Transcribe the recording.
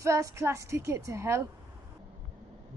First class ticket to hell.